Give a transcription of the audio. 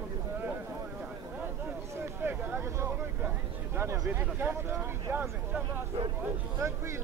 Già ne avete da pensare. Tranquilli.